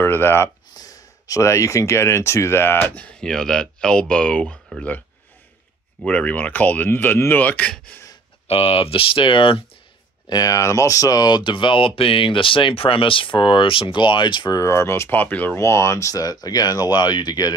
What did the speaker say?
To that, so that you can get into that, you know, that elbow or the whatever you want to call it, the nook of the stair. And I'm also developing the same premise for some glides for our most popular wands that, again, allow you to get